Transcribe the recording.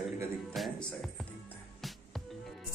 Side का दिखता है, साइड का दिखता है।